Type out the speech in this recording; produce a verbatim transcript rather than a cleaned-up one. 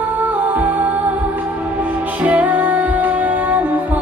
喧。